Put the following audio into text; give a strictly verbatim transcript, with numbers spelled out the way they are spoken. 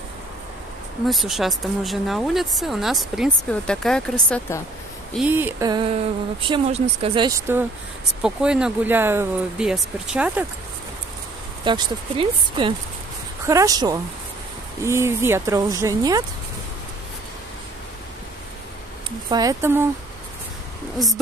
Мы с ушастым уже на улице. У нас, в принципе, вот такая красота. И э, вообще можно сказать, что спокойно гуляю без перчаток. Так что, в принципе, хорошо. И ветра уже нет. Поэтому здорово.